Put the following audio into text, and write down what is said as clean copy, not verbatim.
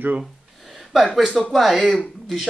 Beh, questo qua è, diciamo,